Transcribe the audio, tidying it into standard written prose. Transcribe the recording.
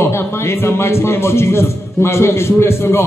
In the mighty name of Jesus. My week is blessed, O God.